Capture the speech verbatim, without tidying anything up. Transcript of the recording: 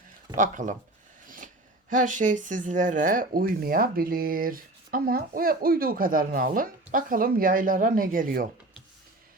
Bakalım. Her şey sizlere uymayabilir. Ama uyduğu kadarını alın. Bakalım yaylara ne geliyor.